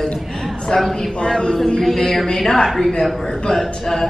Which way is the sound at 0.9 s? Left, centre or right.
Left.